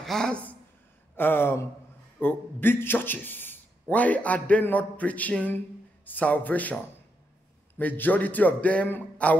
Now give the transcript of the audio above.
Has big churches. Why are they not preaching salvation? Majority of them are.